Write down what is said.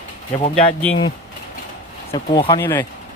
เดี๋ยวผมจะยิง สกรูเข้านี้เลย